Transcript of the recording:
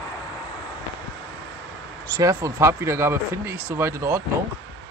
Schärfe und Farbwiedergabe finde ich soweit in Ordnung.